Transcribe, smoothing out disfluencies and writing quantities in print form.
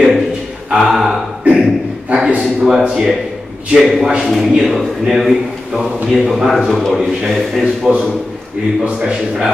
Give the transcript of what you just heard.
Twierdzić. A takie sytuacje, gdzie właśnie mnie dotknęły, to mnie to bardzo boli, że w ten sposób kostka się zwraca.